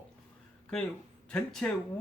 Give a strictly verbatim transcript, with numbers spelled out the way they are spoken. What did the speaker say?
그 전체.